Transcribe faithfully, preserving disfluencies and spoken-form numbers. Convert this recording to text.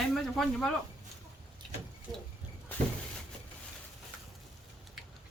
มาจะพ่นอยู่บ้านลูก